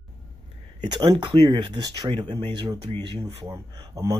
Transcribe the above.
It's unclear if this trait of MA03 is uniform among